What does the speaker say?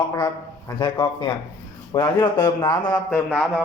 อกนะครับการใช้ก๊อกเนี่ย เวลาที่เราเติมน้ำนะครับ เติมน้ำนะครับ